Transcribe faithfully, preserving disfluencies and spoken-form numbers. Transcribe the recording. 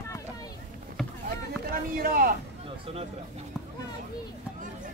Dai, prendete la mira! No, sono a tre.